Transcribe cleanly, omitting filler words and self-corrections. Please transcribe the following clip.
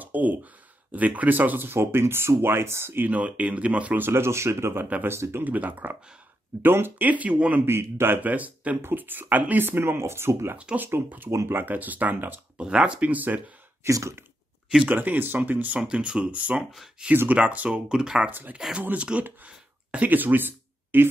Oh, they criticize us for being too white, you know, in Game of Thrones. So let's just show a bit of a diversity. Don't give me that crap. Don't, if you want to be diverse, then put at least minimum of two blacks. Just don't put one black guy to stand out. But that being said, he's good. He's good. I think it's something to some. He's a good actor, good character. Like, everyone is good. I think it's Rhys.